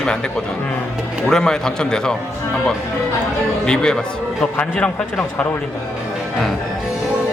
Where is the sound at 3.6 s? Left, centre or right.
Centre.